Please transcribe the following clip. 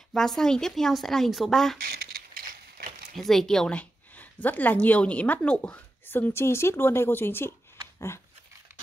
Và sang hình tiếp theo sẽ là hình số 3. Cái dây kiều này rất là nhiều những cái mắt nụ, sừng chi chít luôn đây cô chú anh chị.